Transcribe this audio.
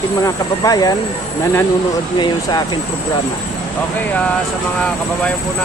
Mga kababayan na nanonood ngayon sa aking programa. Okay, sa mga kababayan po.